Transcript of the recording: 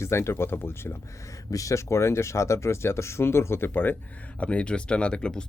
ডিজাইনটার কথা বলছিলাম। বিশ্বাস করেন যে সাদা ড্রেস যে এত সুন্দর হতে পারে, আপনি এই ড্রেসটা না দেখলে বুঝতে।